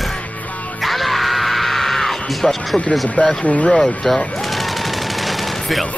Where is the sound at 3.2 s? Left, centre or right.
Centre.